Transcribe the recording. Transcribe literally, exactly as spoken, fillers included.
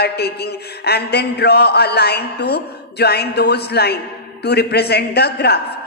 Taking and then draw a line to join those line to represent the graph.